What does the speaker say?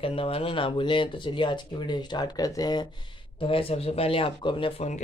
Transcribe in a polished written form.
दबाना ना भूलें। तो चलिए आज की वीडियो स्टार्ट करते हैं। तो गाइस सबसे पहले आपको अपने फ़ोन के